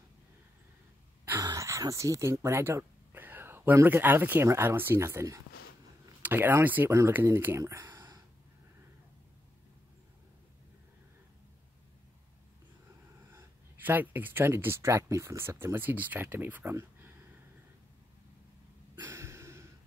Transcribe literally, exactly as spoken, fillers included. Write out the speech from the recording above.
I don't see anything. When I don't, when I'm looking out of the camera, I don't see nothing. I can only see it when I'm looking in the camera. He's trying, he's trying to distract me from something. What's he distracting me from?